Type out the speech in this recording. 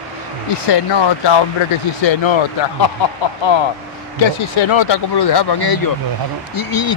Y se nota, hombre, que sí se nota. Que sí se nota cómo lo dejaban ellos. Y